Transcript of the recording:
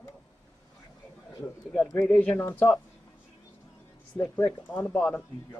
We got Great Asian on top, Slick Rick on the bottom.